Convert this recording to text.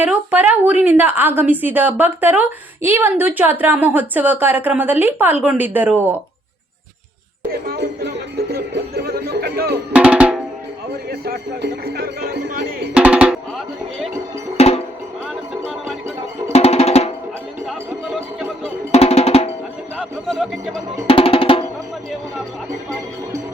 ಪರ ಊರಿನಿಂದ ಆಗಮಿಸಿದ ಭಕ್ತರು ಈ ಒಂದು ಜಾತ್ರಾ ಮಹೋತ್ಸವ ಕಾರ್ಯಕ್ರಮದಲ್ಲಿ ಪಾಲ್ಗೊಂಡಿದ್ದರು. ಮಾವಂತರ ಬಂದಿರುವುದನ್ನು ಕಂಡು ಅವರಿಗೆ ಸಾಷ್ಟಾಂಗ ನಮಸ್ಕಾರಗಳನ್ನು ಮಾಡಿ ಆತನಿಗೆ ಮಾನ ಸನ್ಮಾನ ಮಾಡಿಕೊಂಡು ಅಲ್ಲಿಂದ ಬ್ರಹ್ಮಲೋಕಕ್ಕೆ ಬಂದು ಬ್ರಹ್ಮದೇವನಾದ.